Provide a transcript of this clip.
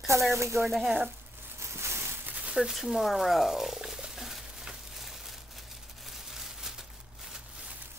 Color are we going to have for tomorrow?